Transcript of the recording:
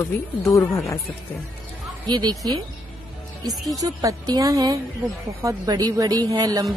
भी दूर भगा सकते हैं। ये देखिए, इसकी जो पत्तियां हैं वो बहुत बड़ी बड़ी हैं, लंबी।